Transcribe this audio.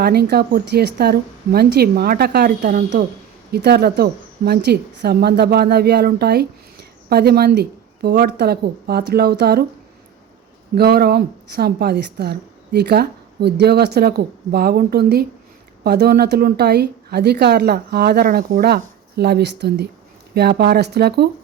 ప్లానింగ్గా పూర్తి చేస్తారు. మంచి మాటకారితనంతో ఇతరులతో మంచి సంబంధ బాంధవ్యాలుంటాయి. 10 మంది పొగడ్తలకు పాత్రులవుతారు. గౌరవం సంపాదిస్తారు. ఇక ఉద్యోగస్తులకు బాగుంటుంది. పదోన్నతులుంటాయి. అధికారుల ఆదరణ కూడా లభిస్తుంది. వ్యాపారస్తులకు.